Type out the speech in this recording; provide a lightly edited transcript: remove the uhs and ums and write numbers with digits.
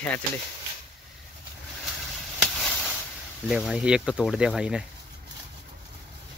खींच ले। ले भाई एक तो तोड़ दिया भाई ने।